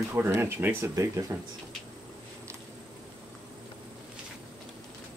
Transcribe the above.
3/4 inch makes a big difference.